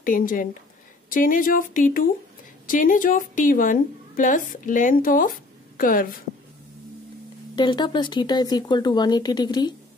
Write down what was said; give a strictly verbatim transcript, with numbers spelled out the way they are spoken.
Tangent. Chainage of T two, chainage of T one plus length of curve. Delta plus theta is equal to one eighty degree.